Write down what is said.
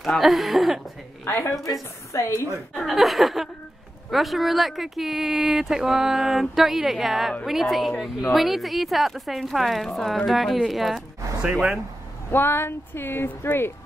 That would be I hope it's safe. Russian roulette cookie, take one. Don't eat it yet. We need to eat. We need to eat it at the same time, so don't eat it yet. Say when. 1, 2, 3.